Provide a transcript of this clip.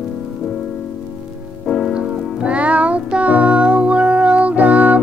About the world.